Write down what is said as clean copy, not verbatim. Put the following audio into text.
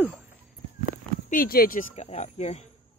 BJ just got out here.